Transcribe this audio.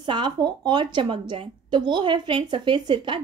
साफ हो और चमक जाए। तो वो है फ्रेंड्स सफ़ेद सिरका।